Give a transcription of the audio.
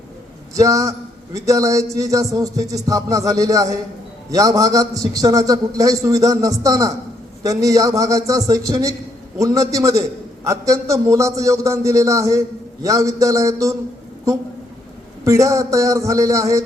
ज्या विद्यालयाची, ज्या संस्थेची स्थापना झालेली आहे, या भागात शिक्षणाच्या कुठल्याही सुविधा नसताना त्यांनी या भागाच्या शैक्षणिक उन्नतीमध्ये अत्यंत मोलाचं योगदान दिलेलं आहे. या विद्यालयातून खूप पिढ्या तयार झालेल्या आहेत.